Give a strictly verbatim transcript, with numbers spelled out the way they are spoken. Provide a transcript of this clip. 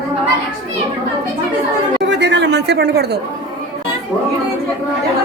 దిగాలి, మనసే పండకూడదు.